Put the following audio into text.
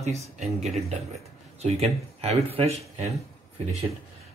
And get it done with. So you can have it fresh and finish it.